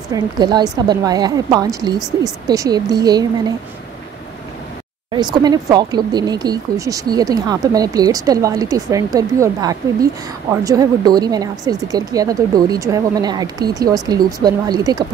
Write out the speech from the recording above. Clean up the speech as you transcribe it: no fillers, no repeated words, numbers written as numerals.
Front गला इसका बनवाया है, 5 लीव्स इस पर शेप दी गई है मैंने। इसको मैंने फ़्रॉक लुक देने की कोशिश की है। तो यहाँ पे मैंने प्लेट्स डलवा ली थी फ्रंट पर भी और बैक पे भी, और जो है वो डोरी मैंने आपसे ज़िक्र किया था तो डोरी जो है वो मैंने ऐड की थी और उसके लूप्स बनवा लिए थे। कपड़े।